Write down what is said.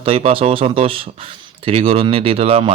तै पासो संतोष. श्री गुरूंनी दिधला.